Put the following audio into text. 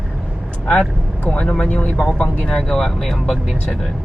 At kung ano man yung iba ko pang ginagawa, may ambag din siya doon.